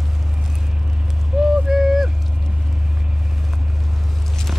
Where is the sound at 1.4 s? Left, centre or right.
Centre.